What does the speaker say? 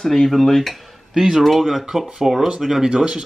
And evenly. These are all going to cook for us. They're going to be delicious.